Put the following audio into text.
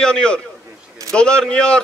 Yanıyor? Dolar niye artıyor?